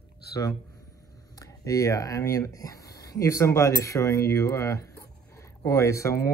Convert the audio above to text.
So yeah, I mean, if somebody's showing you oh, it's a